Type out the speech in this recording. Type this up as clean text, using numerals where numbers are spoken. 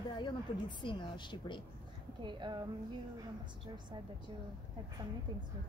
Dhe ajo në përgjithësi në Shqipëri. Okay, you, Ambassador, said that you had some meetings with